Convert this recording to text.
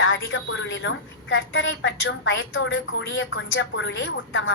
அதிக பொருளிலும் கர்த்தரைப் பற்றும் பயத்தோடு கூடிய கொஞ்ச பொருளே உத்தமம்.